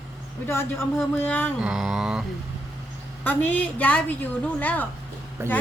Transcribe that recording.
อุดรอยู่อำเภอเมือง อ๋อ ตอนนี้ย้ายไปอยู่นู่นแล้ว ไปอยู่